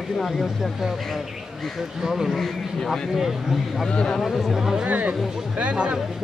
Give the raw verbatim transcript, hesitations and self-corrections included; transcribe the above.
দিন আগে হচ্ছে একটা বিষয় ট্রল হলো, আপনি আমি তো জানি।